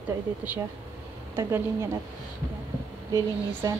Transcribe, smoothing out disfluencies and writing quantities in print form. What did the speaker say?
Dito siya. Tagalin yan at lilinisan.